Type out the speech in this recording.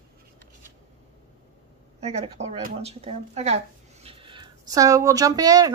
I got a couple of red ones right there. Okay. So we'll jump in and